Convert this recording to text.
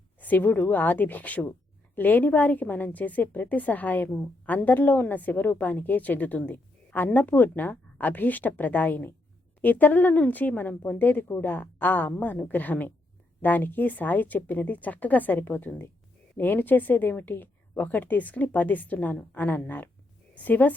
శివుడు ఆది భిక్షువు. లేనివారికి మనం చేసే ప్రతి సహాయము అందరిలో ఉన్న శివరూపానికే చెందుతుంది. అన్నపూర్ణ అభీష్టప్రదాయిని. ఇతరుల నుంచి మనం పొందేది కూడా ఆ అమ్మ అనుగ్రహమే. దానికి సాయి చెప్పినది చక్కగా సరిపోతుంది. నేను చేసేదేమిటి, ఒకటి తీసుకుని 10 ఇస్తున్నాను అని అన్నారు. శివ.